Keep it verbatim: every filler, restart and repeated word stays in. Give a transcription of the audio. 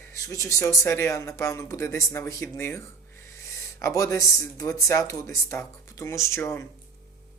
Швидше всього, серія, напевно, буде десь на вихідних. Або десь двадцятого, десь так. Тому що.